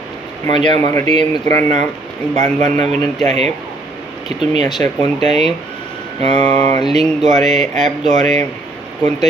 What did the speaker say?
माझ्या मराठी मित्रांना, बांधवांना विनंती आहे की तुम्ही अशा कोणत्याही लिंकद्वारे, ॲपद्वारे कोणत्याही.